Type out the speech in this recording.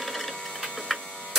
(no speech)